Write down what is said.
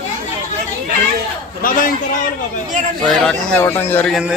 So ఈ రకంగా ఇవ్వటం జరిగింది.